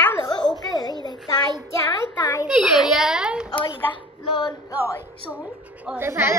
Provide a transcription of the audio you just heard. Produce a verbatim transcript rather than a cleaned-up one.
Nữa. Ủa cái này là gì đây? Tay trái, tay cái gì vậy? Ôi gì ta? Lên rồi xuống. Tay phải.